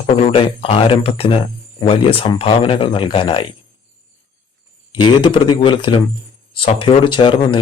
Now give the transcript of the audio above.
സഭകളുടെ ആരംഭത്തിന് വലിയ സംഭാവനകൾ നൽകാനായി. ഏത് പ്രതികൂലത്തിലും സഭയോട് ചേർന്ന്.